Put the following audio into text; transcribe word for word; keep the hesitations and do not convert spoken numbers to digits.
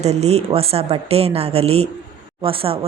ಹೊಸ ಬಟ್ಟೆಯನ್ನಾಗಲಿ, ಹೊಸ.